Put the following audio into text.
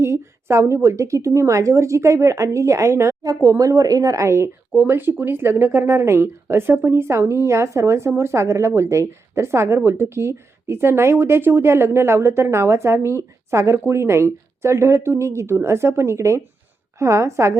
ही सावनी बोलते की तुम्ही माझ्यावर जी काही वेळ आणलेली आहे ना, ह्या कोमलवर येणार आहे, कोमलशी कुणीच लग्न करणार नाही, असं पण ही सावनी या सर्वांसमोर सागरला बोलते. तर सागर बोलतो की तिचं नाही उद्याचे उद्या लग्न लावलं तर नावाचा मी सागर कोळी नाही, चल ढळ तू निघ इथून, असं पण इकडे हा सागर.